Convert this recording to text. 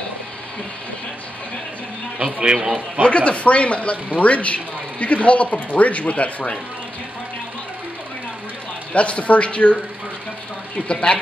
Hopefully it won't fuck Look at the up. frame, like bridge. You could hold up a bridge with that frame. That's the first year with the back.